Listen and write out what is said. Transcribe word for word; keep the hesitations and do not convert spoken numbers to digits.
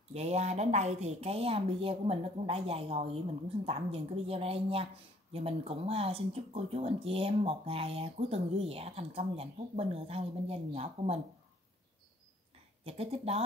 Vậy đến đây thì cái video của mình nó cũng đã dài rồi, vậy mình cũng xin tạm dừng cái video đây nha. Và mình cũng xin chúc cô chú anh chị em một ngày cuối tuần vui vẻ, thành công và hạnh phúc bên người thân và bên gia đình nhỏ của mình. Và cái tiếp đó.